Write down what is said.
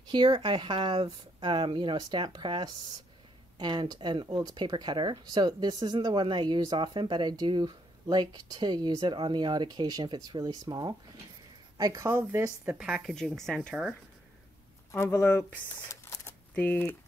Here I have, you know, a stamp press and an old paper cutter. So this isn't the one that I use often, but I do like to use it on the odd occasion if it's really small. I call this the packaging center. Envelopes, the